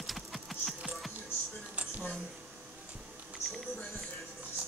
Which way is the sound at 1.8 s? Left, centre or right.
Right.